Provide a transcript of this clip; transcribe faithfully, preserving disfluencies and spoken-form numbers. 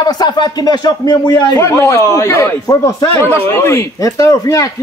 Safado que mexeu com minha mulher aí? Foi nós, por quê? Foi você? Foi nós tudinho. Então eu vim aqui.